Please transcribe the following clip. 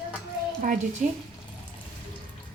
भाजीची.